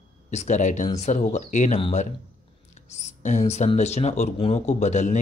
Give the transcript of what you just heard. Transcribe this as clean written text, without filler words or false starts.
इसका right answer होगा ए number, संरचना और गुणों को बदलने।